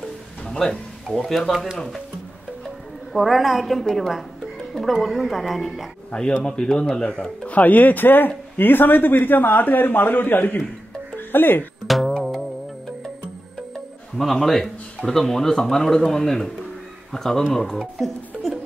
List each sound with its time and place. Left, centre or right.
0.5 s speech: centre
1.2 s speech: centre
2.6 s music: centre
3.9 s speech: centre
6.4 s a man's voice: centre; by 10.6 s left
11.1 s music: left
11.9 s music: centre
14.1 s speech: centre